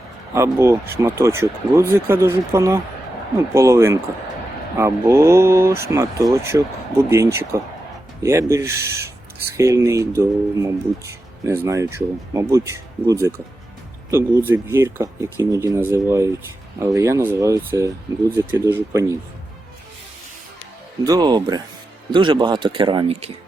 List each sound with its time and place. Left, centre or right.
0.3 s speech: centre
21.0 s speech: centre